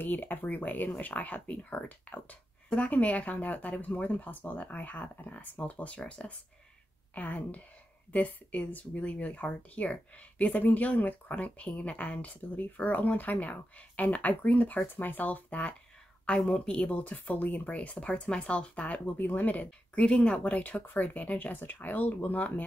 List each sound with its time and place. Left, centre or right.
0.0 s speech: left
17.7 s speech: centre